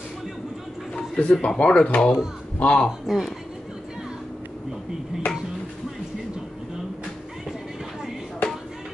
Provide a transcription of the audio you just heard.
这是宝宝的头啊。嗯。